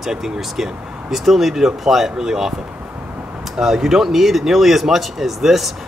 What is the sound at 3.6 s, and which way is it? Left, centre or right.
Speech, centre.